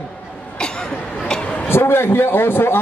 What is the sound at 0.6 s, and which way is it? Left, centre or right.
Chatter, centre.